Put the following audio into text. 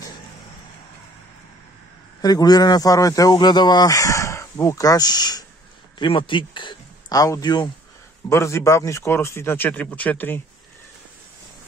Регулиране на фаровете, огледала, блокаж, климатик, аудио, бързи, бавни скорости на 4x4.